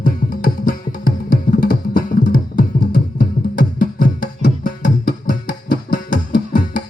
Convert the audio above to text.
(no speech)